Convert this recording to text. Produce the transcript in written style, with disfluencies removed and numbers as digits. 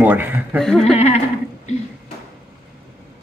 หมด